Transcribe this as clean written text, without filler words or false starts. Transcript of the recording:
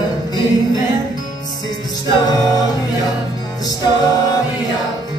Leaving. This is the story of, the story of.